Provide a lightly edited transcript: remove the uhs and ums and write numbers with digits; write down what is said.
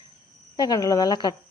ഞാൻ കണ്ടല്ലോ, നല്ല.